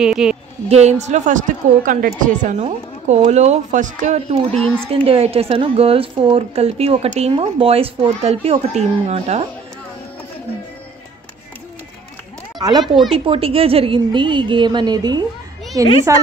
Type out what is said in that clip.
గేమ్స్లో first conduct చేశాను. కోలో first 2 teams కింద డివైడ్ చేశాను. గర్ల్స్ 4 కలిపి ఒక టీము, బాయ్స్ 4 కలిపి ఒక టీం అన్నమాట. చాలా పోటీ పోటీగా జరిగింది ఈ గేమ్ అనేది. ఎన్నిసార్లు.